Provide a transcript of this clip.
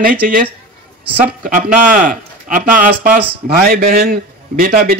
नहीं चाहिए। सब अपना अपना आसपास भाई बहन, बेटा बेटी।